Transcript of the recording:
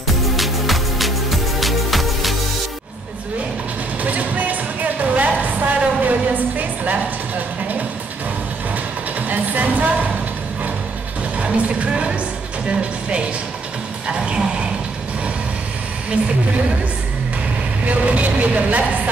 Mr. Zui, would you please look at the left side of the audience, please? Left, okay. And center. Mr. Cruz to the stage. Okay. Mr. Cruz, we'll begin with the left side.